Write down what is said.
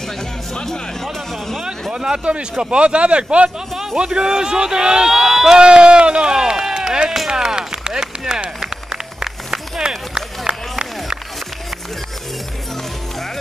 Poď na to, Miško, poď, záber, poď! Udrž, udrž! To je ono! Pekná, pekne! Super! Pekne, pekne.